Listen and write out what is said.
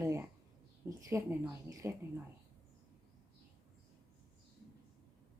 เลยอ่ะ มีเครียดหน่อยๆมีเครียดหน่อยๆ